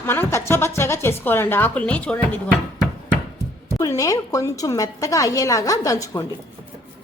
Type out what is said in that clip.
మనం కచ్చబచ్చగా చేసుకోవాలండి ఆకుల్ని. చూడండి, ఇదిగోండి, ఆకుల్ని కొంచెం మెత్తగా అయ్యేలాగా దంచుకోండి.